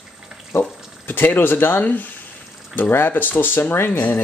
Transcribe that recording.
Oh, potatoes are done. The rabbit's still simmering, and